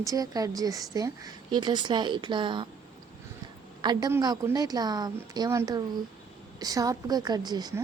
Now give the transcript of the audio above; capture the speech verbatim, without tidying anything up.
మంచిగా కట్ చేస్తే ఇట్లా స్లై ఇట్లా అడ్డం కాకుండా ఇట్లా ఏమంటారు, షార్ప్గా కట్ చేసిన.